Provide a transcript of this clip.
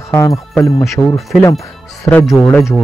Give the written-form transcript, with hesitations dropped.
خان خپل مشهور فلم سره جوړه جوړ.